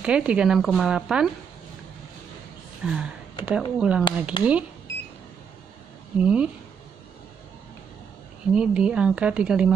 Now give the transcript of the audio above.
Oke, 36,8. Nah, kita ulang lagi. Ini di angka 35.